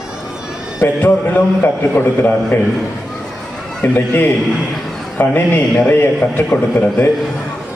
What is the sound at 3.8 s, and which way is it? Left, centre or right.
Speech, left.